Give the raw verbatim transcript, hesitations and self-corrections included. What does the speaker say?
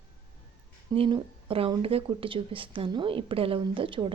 నేను రౌండ్గా కుట్టి చూపిస్తున్నాను. ఇప్పుడు ఎలా ఉందో చూడండి.